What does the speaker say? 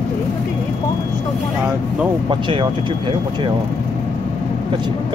À, nó bắt chơi ở chứ phe bắt chơi ở. Cái.